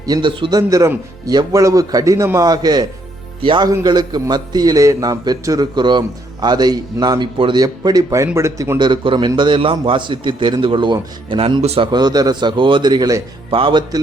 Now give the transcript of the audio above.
இந்த சுதந்திரம் எவ்வளவு கடினமாக தியாகங்களுக்கு மத்தியிலே நாம் பெற்றிருக்கிறோம், அதை நாம் இப்பொழுது எப்படி பயன்படுத்தி கொண்டிருக்கிறோம் என்பதையெல்லாம் வாசித்து தெரிந்து கொள்வோம். என் அன்பு சகோதர சகோதரிகளே, பாவத்தில்